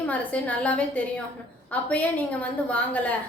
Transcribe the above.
அரசு நல்லாவே தெரியும், அப்பயே நீங்கள் வந்து வாங்கலை.